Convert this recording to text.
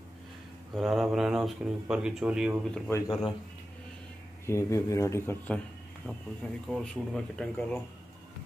गरारा बनाना, उसके ऊपर की चोली है वो भी तुरपाई कर रहा है, ये भी अभी रेडी करता है। आपको एक और सूट मैं कटिंग कर रहा हूँ।